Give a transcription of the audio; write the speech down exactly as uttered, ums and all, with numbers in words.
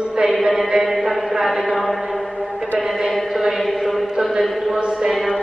Sei benedetta fra le donne, e benedetto è il frutto del tuo seno.